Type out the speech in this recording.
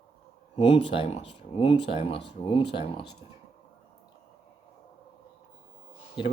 Om Sai master, Om Sai master, Om Sai master.